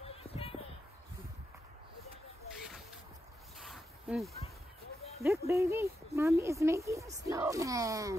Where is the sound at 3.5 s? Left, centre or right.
Centre.